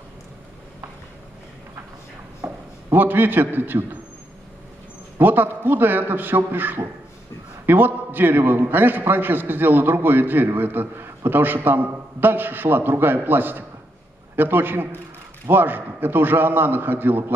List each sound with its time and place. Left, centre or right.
2.9 s a man's voice: right
5.2 s a man's voice: right